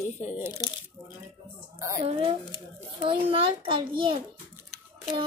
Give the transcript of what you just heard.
Yo soy Marca Liebre. Pero